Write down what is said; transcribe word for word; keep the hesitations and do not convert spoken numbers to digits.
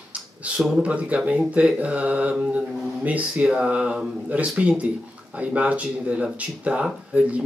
Sono praticamente ehm, messi a, respinti ai margini della città. Gli